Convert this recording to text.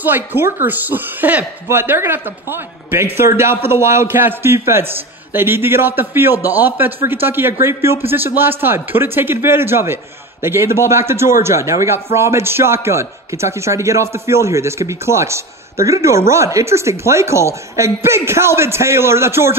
Like Corker slipped, but they're going to have to punt. Big third down for the Wildcats defense. They need to get off the field. The offense for Kentucky had great field position last time. Couldn't take advantage of it. They gave the ball back to Georgia. Now we got Fromm and shotgun. Kentucky trying to get off the field here. This could be clutch. They're going to do a run. Interesting play call. And big Calvin Taylor, the Georgia